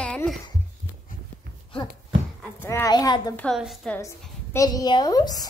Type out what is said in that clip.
After I had to post those videos.